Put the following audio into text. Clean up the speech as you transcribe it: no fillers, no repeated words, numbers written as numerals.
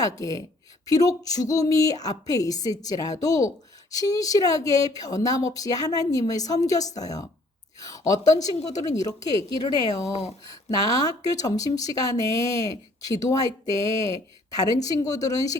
비록 죽음이 앞에 있을지라도 신실하게 변함없이 하나님을 섬겼어요. 어떤 친구들은 이렇게 얘기를 해요. 나 학교 점심시간에 기도할 때 다른 친구들은